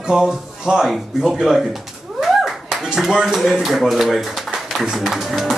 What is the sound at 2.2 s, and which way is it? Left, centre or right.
Clapping, centre.